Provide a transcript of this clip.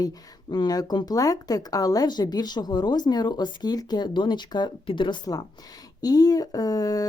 Комплектик, але вже більшого розміру, оскільки донечка підросла. І